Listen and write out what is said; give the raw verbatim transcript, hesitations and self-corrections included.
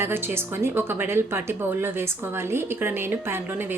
చేసుకొని ఒక వెడల్పాటి బౌల్లో వేసుకోవాలి. ఇక్కడ నేను ప్యాన్లోనే.